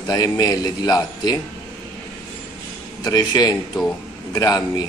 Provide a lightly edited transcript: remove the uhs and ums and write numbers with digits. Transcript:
Ml di latte, 300 grammi.